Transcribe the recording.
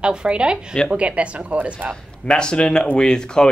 Alfredo will get best on court as well. Macedon with Chloe